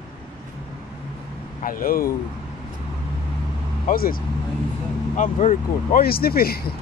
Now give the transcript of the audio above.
Hello. How's it? I'm very good. Oh, you're sleeping?